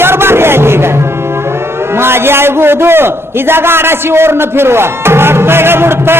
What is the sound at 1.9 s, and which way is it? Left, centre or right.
A man's voice, right.